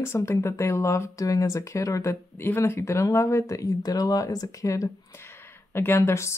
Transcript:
Something that they loved doing as a kid, or that even if you didn't love it, that you did a lot as a kid. Again, there's